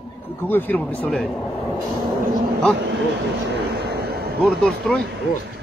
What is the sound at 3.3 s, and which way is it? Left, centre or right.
Vehicle, right.